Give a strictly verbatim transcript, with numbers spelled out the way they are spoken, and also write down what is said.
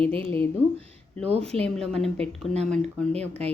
లేదు. లో ఫ్లేమ్లో మనం పెట్టుకున్నామనుకోండి, ఒక.